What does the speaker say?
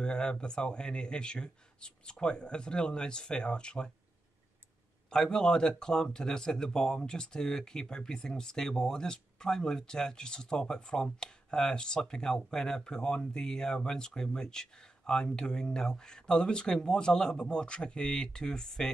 without any issue. It's a really nice fit actually. I will add a clamp to this at the bottom just to keep everything stable. This primarily just to stop it from slipping out when I put on the windscreen, which I'm doing now. Now the windscreen was a little bit more tricky to fit.